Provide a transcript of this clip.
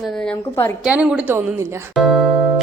നമുക്ക് പറിക്കാനും കൂടി തോന്നുന്നില്ല.